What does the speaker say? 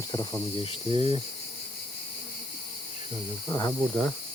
Tarafa mı geçti? Şöyle. Aha, burada.